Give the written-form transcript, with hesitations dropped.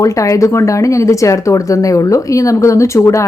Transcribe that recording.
ആയതുകൊണ്ടാണ് ഞാനിത് ചേർത്ത് കൊടുത്തതേ ഉള്ളൂ. ഇനി നമുക്കിതൊന്ന് ചൂടാ.